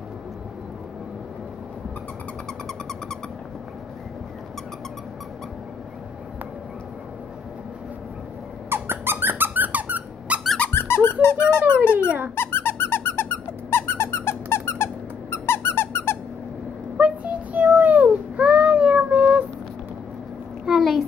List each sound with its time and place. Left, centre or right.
8.6 s squeak: right
10.7 s squeak: left
16.9 s baby cry: right
20.6 s a sound: centre